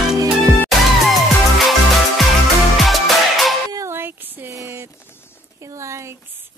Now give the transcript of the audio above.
He likes it. He likes.